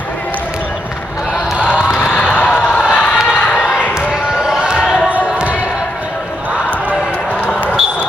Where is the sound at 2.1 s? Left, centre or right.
Left.